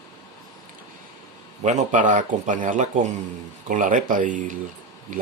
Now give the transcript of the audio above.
Bueno, para acompañarla con la arepa y la